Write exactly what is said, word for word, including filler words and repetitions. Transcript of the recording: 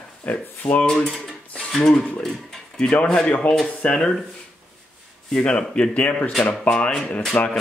It flows smoothly. If you don't have your hole centered, you're gonna, your damper's gonna bind and it's not gonna